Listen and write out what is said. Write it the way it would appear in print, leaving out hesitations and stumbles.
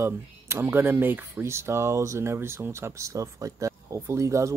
I'm gonna make freestyles and every single type of stuff like that. Hopefully you guys will.